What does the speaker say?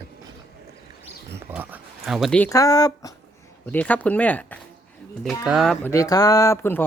คุณพ่อสวัสดีครับ สวัสดีครับคุณแม่ สวัสดีครับสวัสดีครับคุณพ่อ